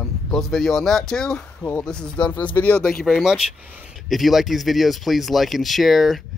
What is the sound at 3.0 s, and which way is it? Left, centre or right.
Speech, centre.